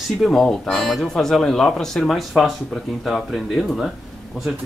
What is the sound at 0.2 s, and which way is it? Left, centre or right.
Speech, centre.